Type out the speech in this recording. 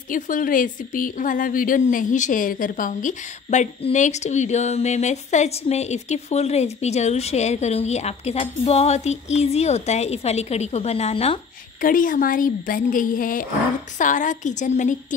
इसकी full recipe वाला video नहीं शेयर कर पाऊँगी, but next video में मैं सच में इसकी फुल रेसिपी ज़रूर शेयर करूँगी आपके साथ। बहुत ही ईजी होता है इस वाली कढ़ी को बनाना। कढ़ी हमारी बन गई है और सारा किचन मैंने।